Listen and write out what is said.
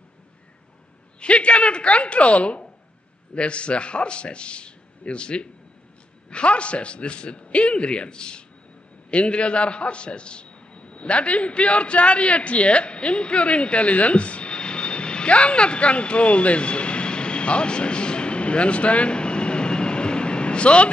He cannot control these horses, you see. Horses, this is Indriyas. Indriyas are horses. That impure charioteer, impure intelligence, cannot control these horses. You understand? So